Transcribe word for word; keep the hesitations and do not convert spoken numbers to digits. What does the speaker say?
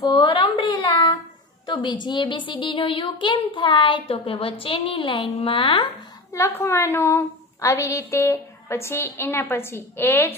For umbrella. તો બીજી એબીસીડીનો you કેમ થાય? તો કે વચ્ચેની લાઈનમાં લખવાનો આવી રીતે. પછી એના પછી એચ.